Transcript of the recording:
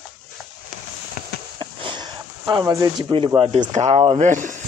Ah, mazee, chipo ilikuwa taste kahawa, man.